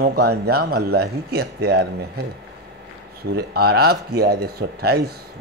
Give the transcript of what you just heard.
का अंजाम अल्लाह ही के अख्तियार में है। सूरह आराफ की आयत 128।